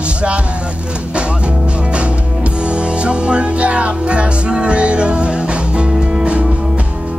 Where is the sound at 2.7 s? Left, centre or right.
Right.